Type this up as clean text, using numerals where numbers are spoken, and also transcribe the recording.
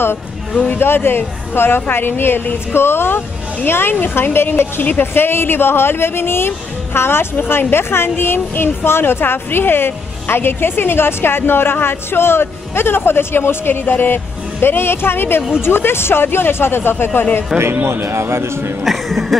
رویداد کارآفرینی لیتکو بیاین، می‌خوایم بریم به کلیپ خیلی باحال ببینیم، همش می‌خوایم بخندیم، این fun و تفریحه. اگه کسی نگاش کرد ناراحت شد، بدون خودش یه مشکلی داره، بره یه کمی به وجود شادی و نشاط اضافه کنه. پیمانه، اولش پیمان.